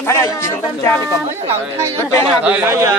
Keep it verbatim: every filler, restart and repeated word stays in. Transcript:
睇下以前咁啫。